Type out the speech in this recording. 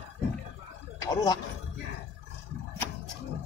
咬住它。